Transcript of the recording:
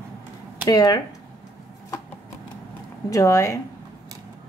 Prayer, joy.